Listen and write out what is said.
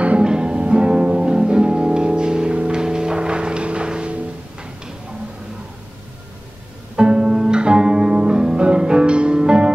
(no speech)